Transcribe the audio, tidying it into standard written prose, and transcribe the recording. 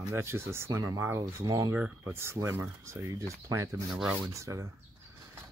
That's just a slimmer model. It's longer, but slimmer. So you just plant them in a row instead of